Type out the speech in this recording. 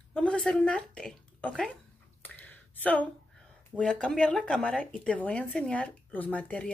Vamos a hacer un arte, ¿ok? So, voy a cambiar la cámara y te voy a enseñar los materiales.